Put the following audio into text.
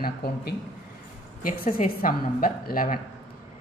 Accounting, exercise sum number 11.